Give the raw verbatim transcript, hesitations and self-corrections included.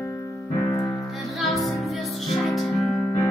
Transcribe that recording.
Da draußen wirst du scheitern.